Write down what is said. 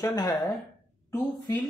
है to fill.